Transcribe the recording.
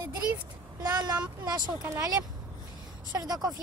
Дрифт на нашем канале. Шардаков.